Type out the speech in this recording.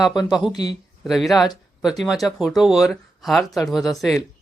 आपण पाहू की रविराज प्रतिमाच्या फोटोवर हार चढवत असेल.